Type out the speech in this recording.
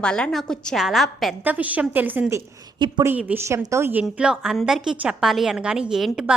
వల్ల నాకు చాలా పెద్ద విషయం తెలిసింది. ఇప్పుడు ఈ విషయంతో ఇంట్లో అందరికీ చెప్పాలి అనగానే ఏంటి?